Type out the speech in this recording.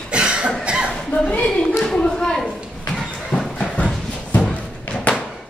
Добрий день, вуйку Михайло.